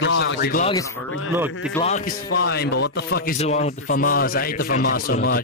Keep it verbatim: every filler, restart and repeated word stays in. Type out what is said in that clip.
Glock, the Glock is look, the Glock is fine, but what the fuck is wrong with the FAMAS? I hate the FAMAS so much.